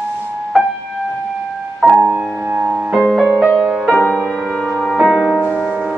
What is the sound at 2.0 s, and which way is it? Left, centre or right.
Music, right.